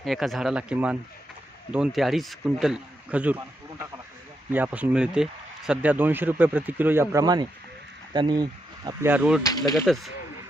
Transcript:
एका झाडाला किमान 2 ते 2.5 क्विंटल खजूर यापासून मिळते. सध्या 200 रुपये प्रति किलो याप्रमाणे त्यांनी आपल्या रोड लगतच.